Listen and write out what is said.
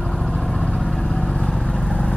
(no speech)